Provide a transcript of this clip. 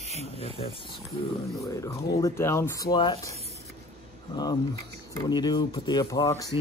I got that screw in the way to hold it down flat. So when you do put the epoxy